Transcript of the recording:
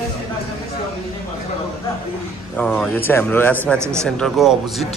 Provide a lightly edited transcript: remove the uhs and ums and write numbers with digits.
यो चाहिँ हाम्रो S matching सेन्टरको opposite.